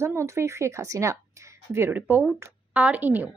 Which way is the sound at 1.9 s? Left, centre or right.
Right.